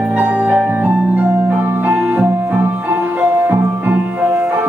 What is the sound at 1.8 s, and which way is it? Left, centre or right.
Music, right.